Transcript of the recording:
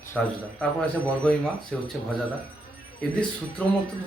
রাজুদা। তারপর আছে বর্গভীমা, সে হচ্ছে ভজাদা। এদের সূত্র মতো।